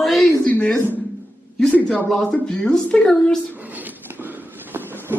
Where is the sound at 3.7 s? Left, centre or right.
Right.